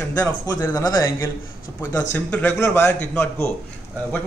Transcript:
And then of course there is another angle. So the simple regular wire did not go. What